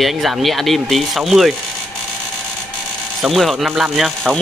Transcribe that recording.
Thì anh giảm nhẹ đi một tí, 60. 60 hoặc 55 nhá. 60.